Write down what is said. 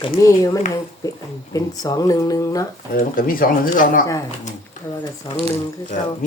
ก็มีอยู่มันแฮงเป็น211เนาะ เออมันก็มี21คือเก่าเนาะ จ้าแต่ว่าก็21คือเก่า มี